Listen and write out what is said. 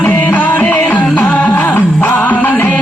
நானே நன்னா.